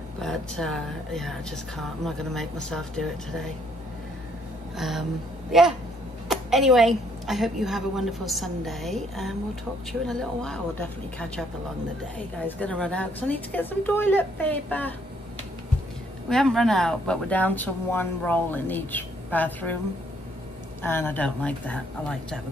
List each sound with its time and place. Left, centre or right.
0.2 s speech: centre
4.7 s speech: centre
12.4 s speech: centre
16.3 s speech: centre
20.8 s speech: centre